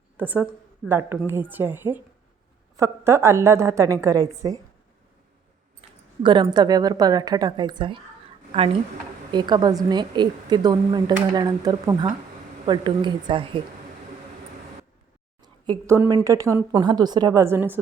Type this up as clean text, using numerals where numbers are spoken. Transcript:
तसं लाटून घ्यायचे आहे. फक्त आल्हाद हाताने करायचे. गरम तव्यावर पराठा टाकायचा आहे आणि एका बाजूने 1 ते 2 मिनटं झाल्यानंतर पुन्हा पलटून घ्यायचा आहे. 1-2 मिनटं ठेवून पुन्हा दुसऱ्या बाजूने.